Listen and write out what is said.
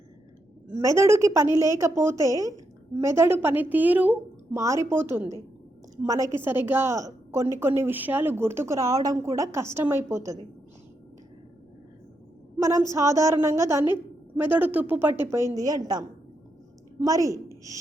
మెదడుకి పని లేకపోతే మెదడు పనితీరు మారిపోతుంది. మనకి సరిగా కొన్ని కొన్ని విషయాలు గుర్తుకు రావడం కూడా కష్టమైపోతుంది. మనం సాధారణంగా దాన్ని మెదడు తుప్పు పట్టిపోయింది అంటాం. మరి.